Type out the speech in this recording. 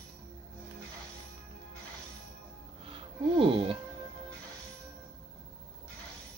Ooh.